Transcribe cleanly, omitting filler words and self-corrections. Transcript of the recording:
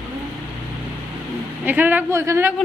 এখানে রাখবো, এখানে রাখবো।